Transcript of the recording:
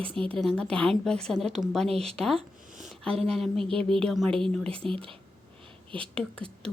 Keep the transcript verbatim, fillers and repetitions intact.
ಸ್ನೇಹಿತರೆ, ನಂಗಂತೂ hand bags ಅಂದರೆ ತುಂಬಾ ಇಷ್ಟ. ಆದ್ದರಿಂದ ನಮಗೆ ವೀಡಿಯೋ ಮಾಡಿದ್ದೀನಿ ನೋಡಿ ಸ್ನೇಹಿತರೆ, ಎಷ್ಟು.